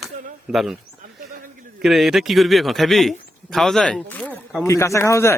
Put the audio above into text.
দারুণ। কিরে, এটা কি করবি এখন? খাবি? খাওয়া যায় কি? কাঁচা খাওয়া যায়?